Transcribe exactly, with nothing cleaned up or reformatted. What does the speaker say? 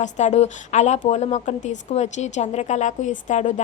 వస్తాడు. అలా పూల మొక్కను తీసుకువచ్చి చంద్రకళకు ఇస్తాడు.